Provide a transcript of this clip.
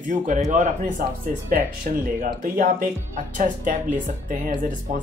Review करेगा और अपने हिसाब से इस पर एक्शन लेगा। तो ये आप एक अच्छा स्टेप ले सकते हैं एज ए।